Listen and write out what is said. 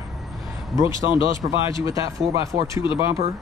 Brookstone does provide you with that 4x4 tubular bumper.